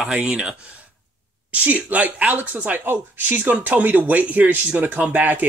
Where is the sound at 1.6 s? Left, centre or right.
Right.